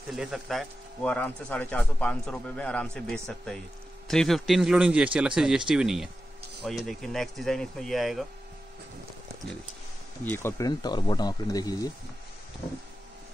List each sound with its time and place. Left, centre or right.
0.1 s speech: centre
10.2 s speech: centre